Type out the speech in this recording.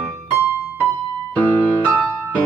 (no speech)